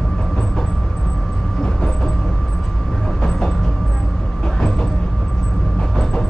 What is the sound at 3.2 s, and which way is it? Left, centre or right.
Vehicle, centre.